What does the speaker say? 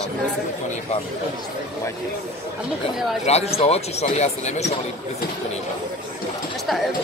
Mislim da to nije pametno. Majke. A muka mi je Radi što hoćeš, ali ja se ne mešam, ali mislim da to nije pametno. A šta,